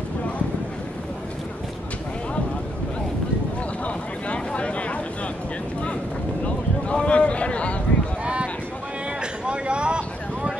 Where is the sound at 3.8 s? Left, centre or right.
Left.